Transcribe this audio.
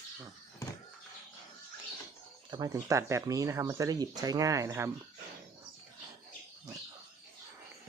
ทำไมถึงตัดแบบนี้นะครับ มันจะได้หยิบใช้ง่ายนะครับ